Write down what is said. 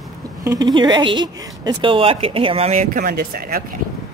You ready? Let's go walk it. Here, Mommy will come on this side. Okay.